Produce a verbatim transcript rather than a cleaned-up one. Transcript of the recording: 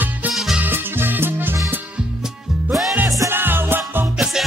Tú eres el agua con que se